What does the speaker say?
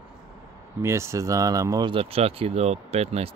Mjesec dana, možda čak i do 15.